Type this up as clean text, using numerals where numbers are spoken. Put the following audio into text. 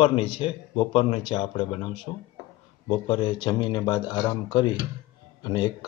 બપોરની છે, બપોરની ચા આપણે બનાવશું. બપોરે જમીને બાદ આરામ કરી અને 1.